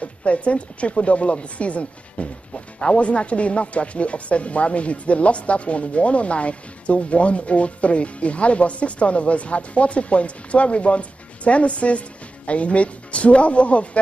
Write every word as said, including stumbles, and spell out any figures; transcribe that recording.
thirteenth triple-double of the season. Mm. Well, that wasn't actually enough to actually upset the Miami Heat. They lost that one, one oh nine to one oh three. He had about six turnovers, had forty points, twelve rebounds, ten assists, and he made twelve of